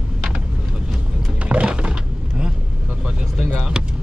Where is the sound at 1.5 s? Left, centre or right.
Right.